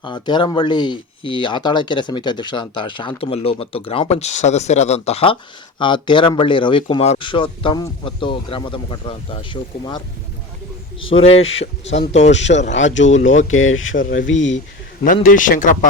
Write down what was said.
ತೇರಂಬಳ್ಳಿ ಈ ಆತಾಳಕೆರೆ ಸಮಿತಿ ಅಧ್ಯಕ್ಷರಾದಂತಹ ಶಾಂತಮಲ್ಲು ಮತ್ತು ಗ್ರಾಮ ಪಂಚಾಯತ್ ಸದಸ್ಯರಾದಂತಹ ತೇರಂಬಳ್ಳಿ ರವಿಕುಮಾರ್, ಪುರುಷೋತ್ತಮ್ ಮತ್ತು ಗ್ರಾಮದ ಮುಖಂಡರಾದಂತಹ ಶಿವಕುಮಾರ್, ಸುರೇಶ್, ಸಂತೋಷ್, ರಾಜು, ಲೋಕೇಶ್, ರವಿ, ನಂದೀಶ್, ಶಂಕರಪ್ಪ.